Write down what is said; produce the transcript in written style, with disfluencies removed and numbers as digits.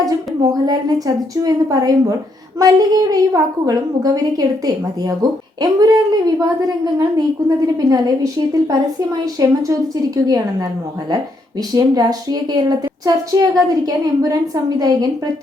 മോഹൻലാലിനെ ചതിച്ചു എന്ന് പറയുമ്പോൾ മല്ലികയുടെ ഈ വാക്കുകളും മുഖവിലക്കെടുത്തേ മതിയാകൂ. എമ്പുരാനിലെ വിവാദ രംഗങ്ങൾ നീക്കുന്നതിന് പിന്നാലെ വിഷയത്തിൽ പരസ്യമായി ക്ഷമ ചോദിച്ചിരിക്കുകയാണെന്നാൽ മോഹൻലാൽ. വിഷയം രാഷ്ട്രീയ കേരളത്തിൽ ചർച്ചയാകാതിരിക്കാൻ എമ്പുരാൻ സംവിധായകൻ.